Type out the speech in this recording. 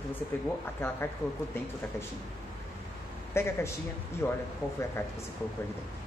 Você pegou aquela carta e colocou dentro da caixinha. Pega a caixinha e olha qual foi a carta que você colocou ali dentro.